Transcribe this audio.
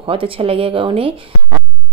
बहुत अच्छा लगेगा उन्हें।